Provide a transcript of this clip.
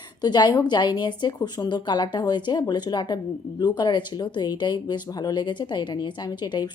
তো যাই হোক, যাই নিয়ে এসছে, খুব সুন্দর কালারটা হয়েছে। বলেছিল একটা ব্লু কালারের ছিল, তো এইটাই বেশ ভালো লেগেছে, তাই এটা নিয়েছে। আমি এটাই।